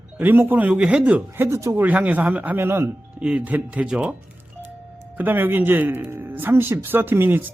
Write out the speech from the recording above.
리모컨은 여기 헤드 쪽을 향해서 하면은 되죠. 그 다음에 여기 이제 30, 30 minutes.